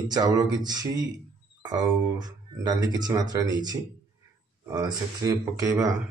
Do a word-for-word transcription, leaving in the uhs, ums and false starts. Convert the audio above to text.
ଚାଉଳ କିଛି ଆଉ ଡାଲି କିଛି ମାତ୍ରା ନେଇଛି, ସେଥିରେ ପକାଇବା।